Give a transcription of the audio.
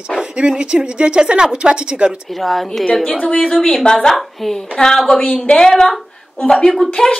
Ibintu ikintu igihe cyose ntabwo kiba kikigarutse. Birandeba. Ibyo by'inzu wize ubimbaza ntabwo bindeba, umva bigutesha.